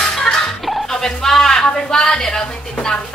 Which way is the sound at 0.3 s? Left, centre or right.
Centre.